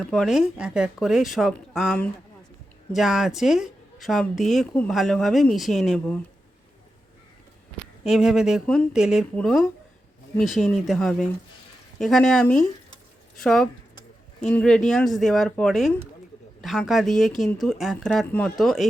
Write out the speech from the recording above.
তারপরে এক এক করে সব আম যা আছে সব দিয়ে খুব ভালোভাবে মিশিয়ে নেব। এইভাবে দেখুন তেলের পুরো মিশিয়ে নিতে হবে। এখানে আমি সব ইনগ্রেডিয়েন্টস দেওয়ার পরে ঢাকা দিয়ে কিন্তু এক রাত মতো এই।